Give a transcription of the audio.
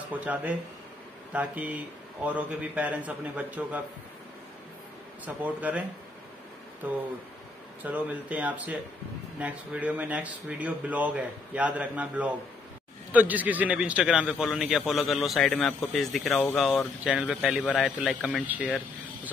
पहुंचा दे, ताकि औरों के भी पेरेंट्स अपने बच्चों का सपोर्ट करें। तो चलो मिलते हैं आपसे नेक्स्ट वीडियो में। Next video blog है, याद रखना ब्लॉग। तो जिस किसी ने भी इंस्टाग्राम पे फॉलो नहीं किया, फॉलो कर लो, साइड में आपको पेज दिख रहा होगा। और चैनल पे पहली बार आए तो like comment share.